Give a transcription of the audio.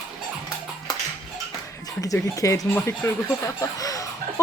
저기 개 두 마리 끌고.